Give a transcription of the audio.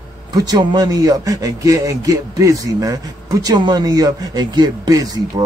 Put your money up and get busy, man. Put your money up and get busy, bro.